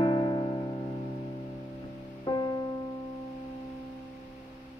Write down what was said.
(no speech)